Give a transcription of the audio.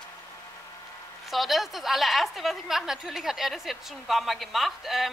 So, das ist das allererste, was ich mache. Natürlich hat er das jetzt schon ein paar Mal gemacht.